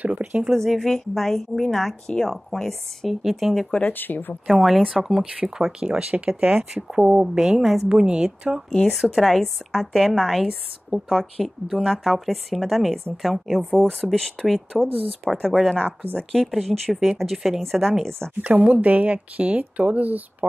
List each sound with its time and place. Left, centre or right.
0.0 s speech: right
0.5 s speech: centre
3.2 s speech: centre
3.8 s speech: left
4.5 s speech: centre
5.7 s a woman's voice: centre
5.9 s speech: right
6.7 s speech: centre
7.9 s a woman's voice: centre
14.1 s speech: centre
14.7 s speech: centre
18.6 s speech: right